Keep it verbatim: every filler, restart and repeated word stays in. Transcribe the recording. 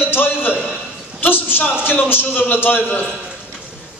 לטובה. דאס איז פשט כולם שווים לטובה.